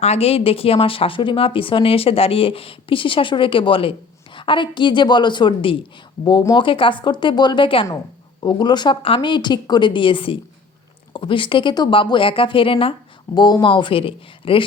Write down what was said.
আগেই দেখি আমার শাশুড়ি মা পিছনে এসে দাঁড়িয়ে পিসি শাশুড়িকে বলে, আরে কী যে বলো সর্দি, বৌমাকে কাজ করতে বলবে কেন? ওগুলো সব আমিই ঠিক করে দিয়েছি। অফিস থেকে তো বাবু একা ফেরে না, বৌমাও ফেরে। রেস্ট।